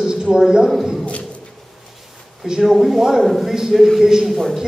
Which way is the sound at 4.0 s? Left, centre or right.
Centre.